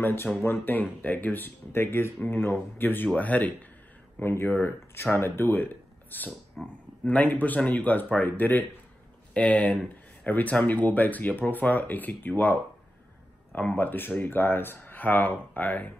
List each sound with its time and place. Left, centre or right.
0.0 s speech: left
4.2 s speech: left
6.6 s speech: centre
7.1 s speech: left